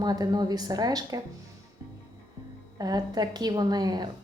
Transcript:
Мати нові сережки. Такі вони.